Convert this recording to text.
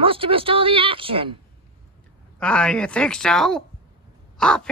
Must have missed all the action. You think so? Up.